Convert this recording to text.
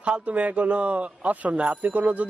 ফালতু মেয়ে কোনো অপশন নাই। আপনি কোনো যদি